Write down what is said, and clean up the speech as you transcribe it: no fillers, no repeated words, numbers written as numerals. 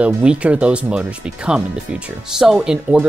the weaker those motors become in the future. So in order